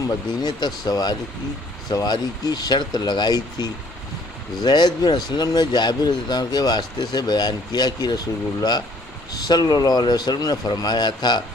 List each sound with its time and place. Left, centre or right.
0.0 s speech: left
9.3 s speech: left